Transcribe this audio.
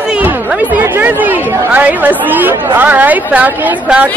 Let me see your jersey. All right, let's see. All right, Falcons, Falcons.